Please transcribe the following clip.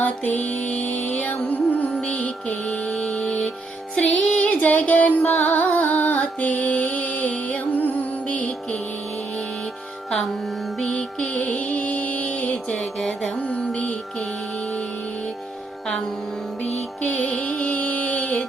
ಅಂಬಿಕೆ, ಶ್ರೀ ಜಗನ್ಮಾತೆ ಅಂಬಿಕೆ, ಅಂಬಿಕೆ ಜಗದಂಬಿಕೆ, ಅಂಬಿಕೆ.